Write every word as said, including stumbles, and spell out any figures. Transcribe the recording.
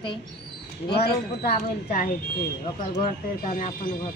घरो फुटाबै लए चाहै छियै, ओकर घर तोड़ि कऽ हमे अपन घर।